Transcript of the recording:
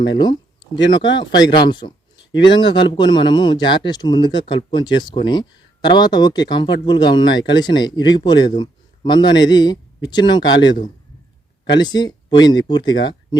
ml, దీని ఒక 5 grams. ఈ విధంగా కలుపుకొని మనము జార్ టెస్ట్ ముందుగా కలుపుకొని చేసుకొని తర్వాత ఓకే కంఫర్టబుల్గా ఉన్నాయి, కలిసినాయి, ఇరిగిపోలేదు, మందు అనేది విచ్ఛిన్నం కాలేదు, కలిసి పోయింది పూర్తిగా.